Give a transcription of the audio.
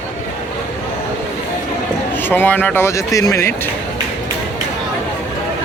সময় 9টা বাজে 3 মিনিট।